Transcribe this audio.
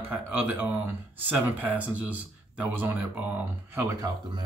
Other 7 passengers that was on that helicopter, man.